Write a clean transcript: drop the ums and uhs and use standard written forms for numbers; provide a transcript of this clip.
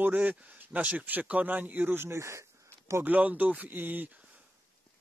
Mury naszych przekonań i różnych poglądów i